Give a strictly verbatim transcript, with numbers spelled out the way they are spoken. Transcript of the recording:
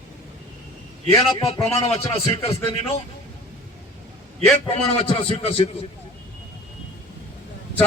ಏನಪ್ಪ ಪ್ರಮಾಣ ವಚನ ಸ್ವೀಕರಿಸಿದೆ ನೀನು? ಏನ್ ಪ್ರಮಾಣ ವಚನ ಸ್ವೀಕರಿಸಿದ್ದು?